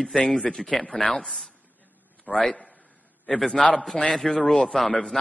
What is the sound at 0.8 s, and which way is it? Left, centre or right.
Speech, left.